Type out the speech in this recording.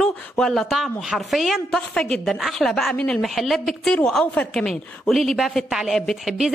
ولا طعمه حرفيا تحفة جدا، أحلى بقى من المحلات بكتير واوفر كمان. قولي لي بقى في التعليقات بتحبيه.